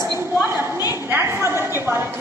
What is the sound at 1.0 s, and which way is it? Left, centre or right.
A woman's voice, right.